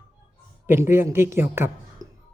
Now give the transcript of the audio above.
เป็นเรื่องที่เกี่ยวกับ